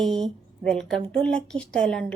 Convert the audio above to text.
Welcome to Lucky Style and.